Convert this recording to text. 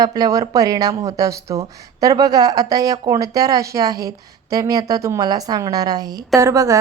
आपल्यावर परिणाम होत असतो. तर बघा, आता या कोणत्या राशी आहेत त्या मी आता तुम्हाला सांगणार आहे. तर बघा.